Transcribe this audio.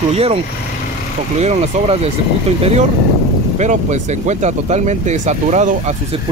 Concluyeron las obras del circuito interior, pero pues se encuentra totalmente saturado a su circulación.